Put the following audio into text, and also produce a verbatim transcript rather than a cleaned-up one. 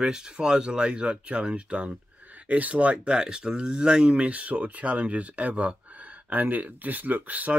Wrist, fires a laser, challenge done. It's like that. It's the lamest sort of challenges ever. And it just looks so